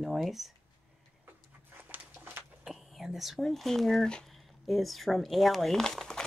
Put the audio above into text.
Noise. And this one here is from Allie.